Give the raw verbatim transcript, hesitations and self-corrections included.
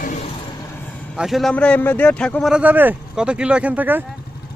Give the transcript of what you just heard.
আসলে আমরা এমএ দিয়ে ঠেকো মারা যাবে কত কিলো এখান থেকে?